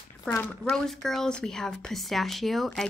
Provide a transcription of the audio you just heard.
From Rose Girls, we have Pistachio Egg.